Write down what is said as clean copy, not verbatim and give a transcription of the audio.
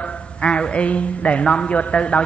អាវអីដែលនាំយកទៅដោយ។